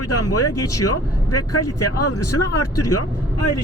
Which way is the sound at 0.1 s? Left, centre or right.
Left.